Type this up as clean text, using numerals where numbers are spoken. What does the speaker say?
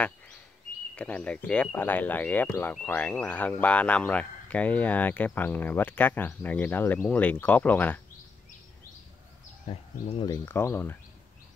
Cái này là ghép, ở đây là ghép là khoảng là hơn 3 năm rồi. Cái phần vết cắt nè, này nhìn nó muốn liền cốt luôn rồi nè. Đây, muốn liền cốt luôn nè.